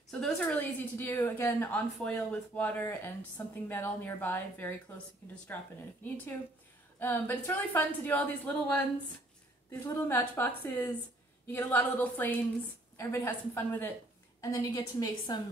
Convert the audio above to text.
So those are really easy to do, again, on foil with water and something metal nearby, very close. You can just drop it in if you need to. But it's really fun to do all these little ones, these little matchboxes. You get a lot of little flames. Everybody has some fun with it. And then you get to make some